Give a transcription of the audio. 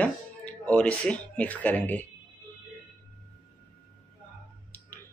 और इसे मिक्स करेंगे।